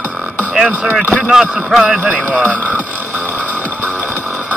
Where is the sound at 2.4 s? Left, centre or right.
Right.